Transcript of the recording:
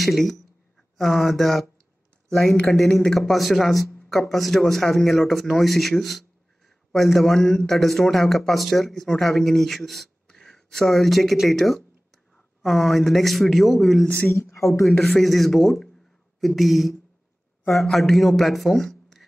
Initially, the line containing the capacitor was having a lot of noise issues, while the one that does not have capacitor is not having any issues. So I will check it later. In the next video, we will see how to interface this board with the Arduino platform.